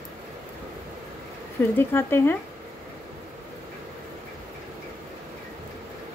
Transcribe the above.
फिर दिखाते हैं।